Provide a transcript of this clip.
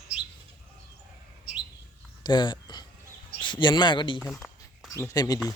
แต่ ยันมาก็ดีครับ ไม่ใช่ไม่ดี